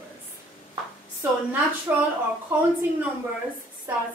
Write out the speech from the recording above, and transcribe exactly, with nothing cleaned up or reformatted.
So natural or counting numbers start.